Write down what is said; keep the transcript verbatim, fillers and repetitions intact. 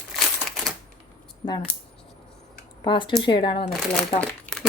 ഇതാണ്, പാസ്റ്റൽ ഷെയ്ഡാണ് വന്നിട്ടുള്ളത് കേട്ടോ.